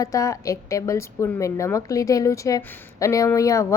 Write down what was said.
હતા. 1 table spoon મેં નમક લીધેલું છે અને હું અહીંયા.